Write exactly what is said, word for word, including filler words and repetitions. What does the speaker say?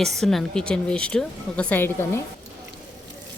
వేస్తున్నాను kitchen waste ఒక side కానీ.